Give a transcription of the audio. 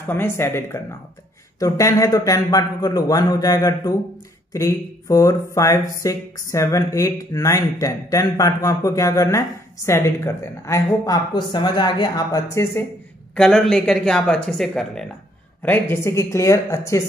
को हमें शेडेड करना होता है। तो 10 है तो 10 पार्ट को कर लो, 1 हो जाएगा, 2 3 4 5 6 7 8 9 10, 10 पार्ट को आपको क्या करना है, शेडेड कर देना। I hope आपको समझ आ गया। आप अच्छे से कलर लेकर के आप अच्छे से कर लेना, राइट, जिससे कि क्लियर अच्छे से।